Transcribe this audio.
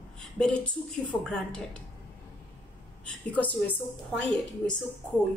But they took you for granted because you were so quiet, you were so cold.